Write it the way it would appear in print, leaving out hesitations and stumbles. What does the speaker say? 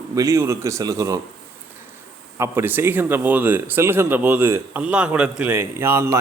வெளியூருக்கு செல்கிறோம். அப்படி செல்கின்ற போது அல்லாஹ்விடத்திலே, யா அல்லாஹ்,